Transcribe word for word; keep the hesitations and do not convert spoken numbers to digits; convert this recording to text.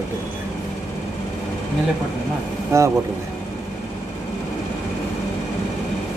மேலே போட்டுருமா? ஆ, போட்டுருங்க.